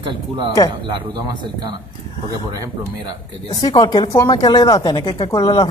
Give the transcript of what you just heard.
Calcula la ruta más cercana. Porque, por ejemplo, mira, que tiene. Sí, cualquier forma que le da, tiene que calcular la